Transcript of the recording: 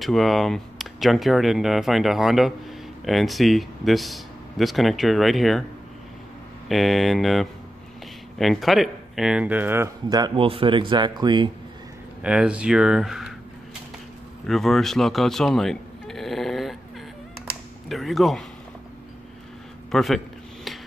To a junkyard and find a Honda and see this connector right here, and cut it, and that will fit exactly as your reverse lockout solenoid. There you go. Perfect.